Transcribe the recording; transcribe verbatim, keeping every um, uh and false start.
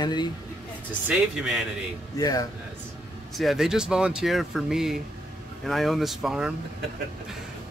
To save humanity. Yeah. Yes. So yeah, they just volunteer for me, and I own this farm.